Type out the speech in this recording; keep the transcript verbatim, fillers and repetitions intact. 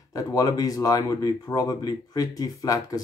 That Wallabies line would be probably pretty flat because